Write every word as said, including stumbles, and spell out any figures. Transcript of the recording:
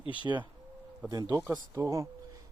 І ще один доказ того,